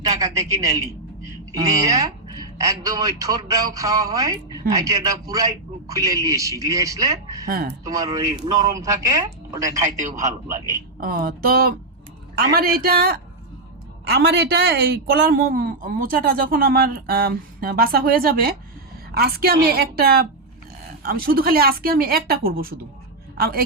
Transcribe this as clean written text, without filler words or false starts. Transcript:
টাকা দিয়ে কিনে লিয়া একদম ওই থোরটাও খাওয়া হয়, আইটাটা পুরাই খুলে নিয়ে আসলে তোমার ওই নরম থাকে, ওটা খাইতেও ভালো লাগে। ও, তো আমার এটা এই কলার মোচাটা যখন আমার বাসা হয়ে যাবে, আজকে আমি একটা, আমি শুধু খালি আজকে আমি একটা করব শুধু।